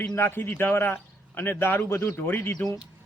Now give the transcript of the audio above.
નાખી દીધા વરા અને દારૂ બધું ઢોરી દીધું.